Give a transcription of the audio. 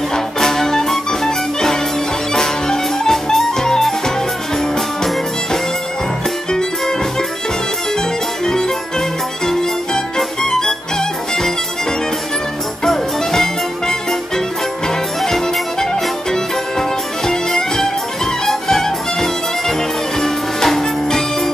(no speech)